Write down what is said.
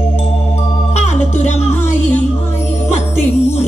ആലത്തൂരമ്മായി മത്തി.